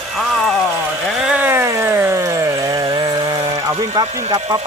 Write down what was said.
อ้าวเน่ เอาวิ่งกลับวิ่งกลับปั๊บ